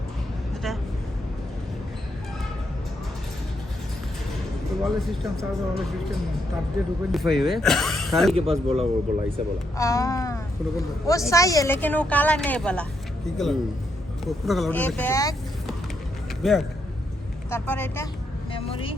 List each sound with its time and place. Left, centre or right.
4.8 s a woman's voice: centre
8.4 s speech: centre
9.7 s a woman's voice: centre